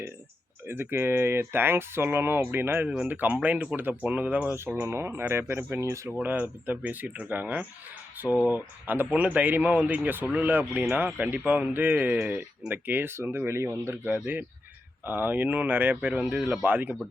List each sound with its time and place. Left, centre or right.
0.7 s speech: right
4.8 s speech: right
5.8 s speech: right
6.2 s speech: right
15.0 s speech: right